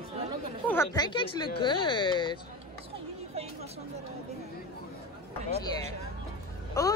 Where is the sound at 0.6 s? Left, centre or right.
Centre.